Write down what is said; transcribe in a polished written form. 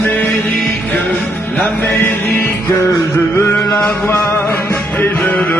L'Amérique, l'Amérique, je veux la voir et je le